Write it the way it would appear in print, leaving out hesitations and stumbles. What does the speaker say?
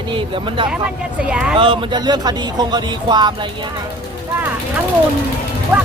นี่เดี๋ยวมันจะ แล้วมันจะเสีย เออมันจะเรื่องคดีคงคดีความอะไรเงี้ยนะ ก็องุ่นพวก